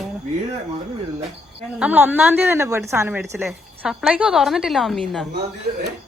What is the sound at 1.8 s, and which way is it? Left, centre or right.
A woman's voice, centre.